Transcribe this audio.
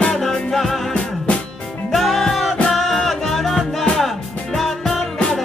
Na na na na na na na na.